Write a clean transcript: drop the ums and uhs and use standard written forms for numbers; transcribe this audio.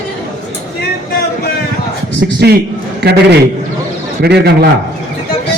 60 category ரெடியா இருக்காங்களா?